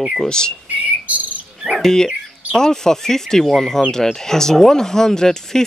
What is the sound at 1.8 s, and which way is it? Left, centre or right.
Speech, left.